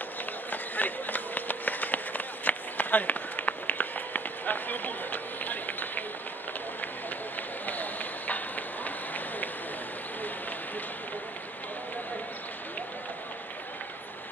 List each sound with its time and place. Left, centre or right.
0.5 s run: left
7.6 s run: left